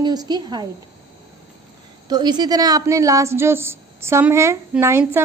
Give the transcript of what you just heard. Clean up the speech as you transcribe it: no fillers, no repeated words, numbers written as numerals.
उसकी हाइट। तो इसी तरह आपने लास्ट जो सम है, नाइन्थ सम।